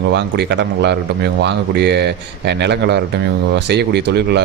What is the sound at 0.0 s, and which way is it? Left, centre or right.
A man's voice, right.